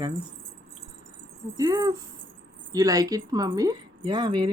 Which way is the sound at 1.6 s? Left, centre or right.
Centre.